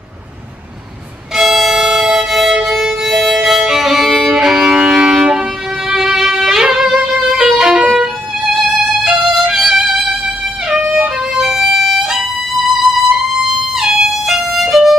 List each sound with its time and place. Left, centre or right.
1.3 s violin: centre
4.7 s music: centre
5.9 s violin: centre
6.1 s violin: centre
7.0 s music: centre
7.4 s violin: centre
11.0 s violin: centre
12.8 s music: centre